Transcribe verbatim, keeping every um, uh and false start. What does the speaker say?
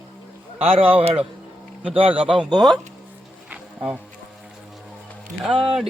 હારું, આવો હેડો, હું તમારા ઝોપા ઊભો હો. આવો. આ.